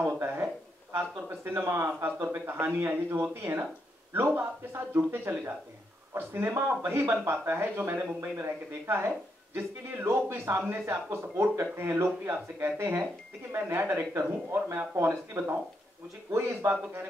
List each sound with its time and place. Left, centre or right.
0.9 s speech: right